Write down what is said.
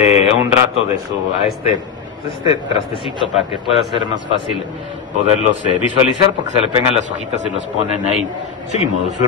Un rato de su a este trastecito para que pueda ser más fácil poderlos visualizar, porque se le pegan las hojitas y los ponen ahí. Seguimos.